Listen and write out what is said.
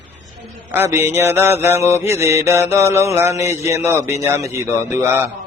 အဘိညဿ ဈာန်ကိုဖြစ်စေတတ်သော လုံ့လနှင့်ယှဉ်သော ပညာမရှိသောသူအား။